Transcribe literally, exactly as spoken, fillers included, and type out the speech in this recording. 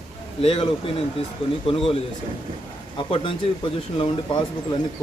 Legal opinion తీసుకొని కొనుగోలు చేశాము. అప్పటి నుంచి పొజిషన్లో ఉండి పాస్బుక్లు అన్నీ.